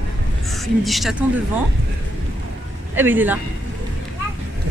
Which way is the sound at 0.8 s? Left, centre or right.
Centre.